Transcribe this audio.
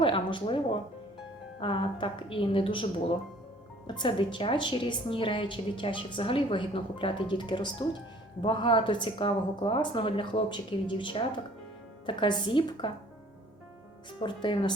А можливо, так і не дуже було. Це дитячі різні речі, дитячі взагалі вигідно купляти, дітки ростуть. Багато цікавого, класного для хлопчиків і дівчаток. Така зіпка спортивна.